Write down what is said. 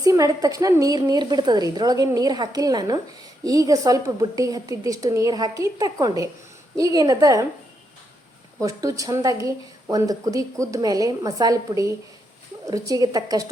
ಬಿಸಿ ಮಾಡಿದ ತಕ್ಷಣ ನೀರು ನೀರು ಬಿಡ್ತದ್ರಿ. ಇದ್ರೊಳಗೇನು ನೀರು ಹಾಕಿಲ್ಲ ನಾನು. ಈಗ ಸ್ವಲ್ಪ ಬುಟ್ಟಿಗೆ ಹತ್ತಿದ್ದಿಷ್ಟು ನೀರು ಹಾಕಿ ತಕ್ಕೊಂಡೆ. ಈಗೇನದ, ಅಷ್ಟು ಚೆಂದಾಗಿ ಒಂದು ಕುದಿ ಕುದ್ದ ಮೇಲೆ ಮಸಾಲೆ ಪುಡಿ, ರುಚಿಗೆ ತಕ್ಕಷ್ಟು.